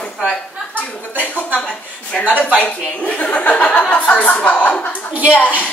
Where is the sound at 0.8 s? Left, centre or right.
Left.